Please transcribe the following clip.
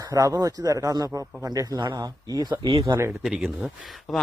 Rubber വെച്ച് തിരക്കാവുന്ന കണ്ടീഷനിലാണ് ഈ സ്ഥലം എടുത്തിരിക്കുന്നത്. അപ്പോൾ.